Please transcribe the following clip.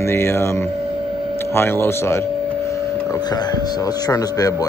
The high and low side. Okay, so let's turn this bad boy.